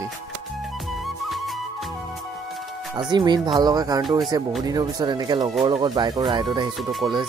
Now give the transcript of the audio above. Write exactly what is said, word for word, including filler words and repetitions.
আজি মেইন ভাল লগা কাৰণটো হৈছে, বহুদিনৰ পিছত এনেকৈ লগৰ লগত বাইকৰ ৰাইডত আহিছোঁ। তো কলেজ।